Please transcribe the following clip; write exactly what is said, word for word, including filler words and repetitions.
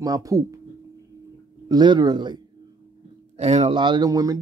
My poop. Literally. And a lot of the women